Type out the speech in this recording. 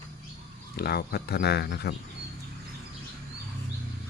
ลาวพัฒนานะครับ